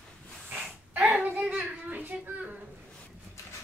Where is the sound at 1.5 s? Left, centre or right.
Right.